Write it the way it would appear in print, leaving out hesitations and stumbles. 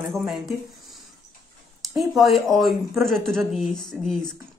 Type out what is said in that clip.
Nei commenti. E poi ho il progetto già di